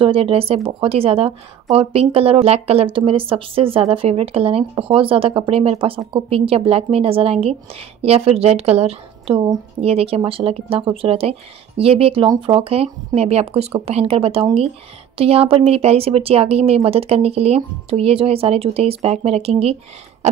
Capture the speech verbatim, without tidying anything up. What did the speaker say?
ये ड्रेस है बहुत ही ज़्यादा। और पिंक कलर और ब्लैक कलर तो मेरे सबसे ज़्यादा फेवरेट कलर हैं। बहुत ज़्यादा कपड़े मेरे पास आपको पिंक या ब्लैक में नज़र आएंगे या फिर रेड कलर। तो ये देखिए माशाल्लाह कितना खूबसूरत है। ये भी एक लॉन्ग फ्रॉक है, मैं अभी आपको इसको पहनकर बताऊंगी। तो यहाँ पर मेरी प्यारी सी बच्ची आ गई मेरी मदद करने के लिए। तो ये जो है सारे जूते इस बैग में रखेंगी।